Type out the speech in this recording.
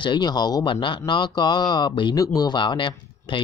Sử như hồ của mình đó, nó có bị nước mưa vào anh em. Thì.